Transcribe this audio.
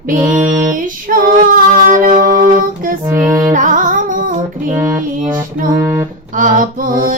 Biswa Alok Shriram Krishna.